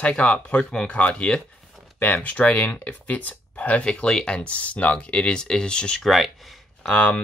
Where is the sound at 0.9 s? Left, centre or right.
Left.